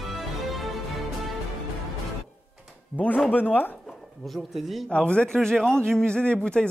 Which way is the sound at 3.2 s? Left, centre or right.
Left.